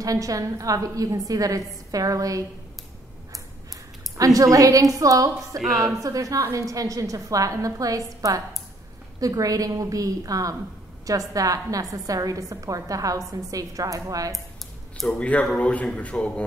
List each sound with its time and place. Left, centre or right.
0.0 s a woman's voice: right
4.2 s a woman's voice: right
5.8 s a woman's voice: centre
6.0 s a woman's voice: right
15.0 s a man's voice: centre